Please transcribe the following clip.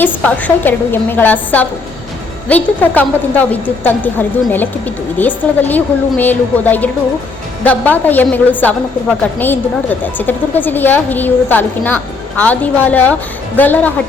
ಸ್ಪರ್ಶ ಎರಡು ಎಮ್ಮೆಗಳ ಸಾವು. ವಿದ್ಯುತ್ ಕಂಬದಿಂದ ವಿದ್ಯುತ್ ತಂತಿ ಹರಿದು ನೆಲಕ್ಕೆ ಬಿದ್ದು ಇದೇ ಸ್ಥಳದಲ್ಲಿ ಹುಲ್ಲು ಮೇಯಲು ಹೋದ ಎರಡು ಗಬ್ಬಾದ ಎಮ್ಮೆಗಳು ಸಾವನ್ನಪ್ಪಿರುವ ಘಟನೆ ಇಂದು ನಡೆದಿದೆ. ಚಿತ್ರದುರ್ಗ ಜಿಲ್ಲೆಯ ಹಿರಿಯೂರು ತಾಲೂಕಿನ ಆದಿವಾಲ ಗಲ್ಲರಹಟ್ಟಿ.